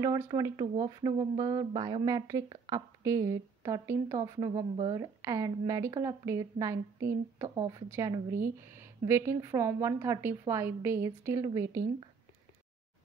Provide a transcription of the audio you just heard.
Dots 22 of November, biometric update 13th of November and medical update 19th of January. Waiting from 135 days, still waiting.